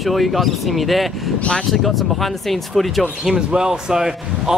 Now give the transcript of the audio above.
Sure you guys will see me there. I actually got some behind the scenes footage of him as well, so I'll